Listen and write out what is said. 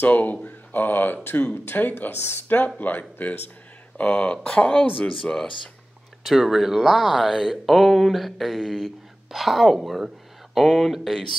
So to take a step like this causes us to rely on a power, on a